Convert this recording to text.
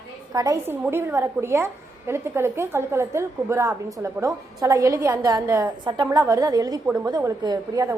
கடைசி முடிவில் வரக்கூடிய எழுத்துக்களுக்கு கல்கலத்தில் குபுரா அப்படின்னு சொல்லப்படும். சில எழுதி அந்த அந்த சட்டமெல்லாம் வருது, அதை எழுதி போடும்போது உங்களுக்கு புரியாத.